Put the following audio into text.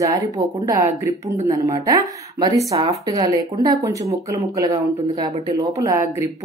జారిపోకుండా గ్రిప్ ఉంటుందన్నమాట. మరి సాఫ్ట్గా లేకుండా కొంచెం ముక్కలు ముక్కలుగా ఉంటుంది కాబట్టి లోపల గ్రిప్.